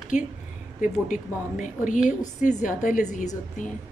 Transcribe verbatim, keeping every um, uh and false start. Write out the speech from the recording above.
ठीक है, तो बोटी कबाब में, और ये उससे ज़्यादा लजीज होते हैं।